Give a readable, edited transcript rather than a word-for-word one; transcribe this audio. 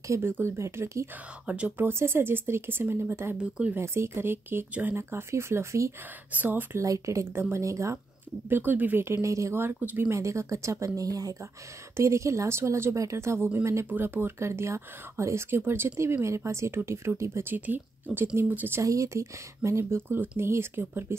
बिल्कुल बैटर की, और जो प्रोसेस है जिस तरीके से मैंने बताया बिल्कुल वैसे ही करें। केक जो है ना काफ़ी fluffy, soft, lighted एकदम बनेगा, बिल्कुल भी वेटेड नहीं रहेगा और कुछ भी मैदे का कच्चापन नहीं आएगा। तो ये देखिए लास्ट वाला जो बैटर था वो भी मैंने पूरा पोर कर दिया और इसके ऊपर जितनी भी मेरे पास ये टूटी फ्रूटी बची थी, जितनी मुझे चाहिए थी, मैंने बिल्कुल उतनी ही इसके ऊपर भी।